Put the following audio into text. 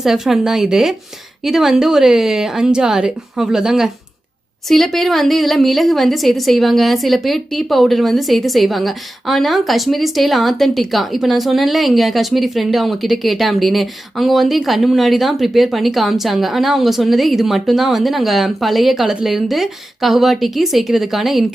Saffron தான் இது. இது வந்து ஒரு 5-6 அவ்வளோதாங்க. சில பேர் வந்து இதில் மிளகு வந்து சேர்த்து செய்வாங்க, சில பேர் டீ பவுடர் வந்து சேர்த்து செய்வாங்க. ஆனால் காஷ்மீரி ஸ்டைல் ஆத்தென்டிக்காக இப்போ நான் சொன்னேன்ல, எங்கள் காஷ்மீரி ஃப்ரெண்டு அவங்க கிட்ட கேட்டேன் அப்படின்னு, அவங்க வந்து என் கண்ணு முன்னாடி தான் ப்ரிப்பேர் பண்ணி காமிச்சாங்க. ஆனால் அவங்க சொன்னது இது மட்டும்தான் வந்து நாங்கள் பழைய காலத்துலேருந்து கஹ்வா டீக்கு சேர்க்கிறதுக்கான.